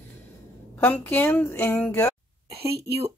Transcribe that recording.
Pumpkins and go. Hate you.